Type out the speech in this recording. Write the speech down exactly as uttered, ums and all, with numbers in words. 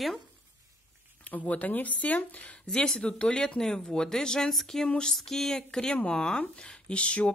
Вот они все. Здесь идут туалетные воды, женские, мужские, крема, еще.